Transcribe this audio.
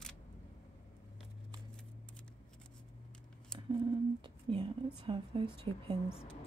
And yeah, let's have those two pins.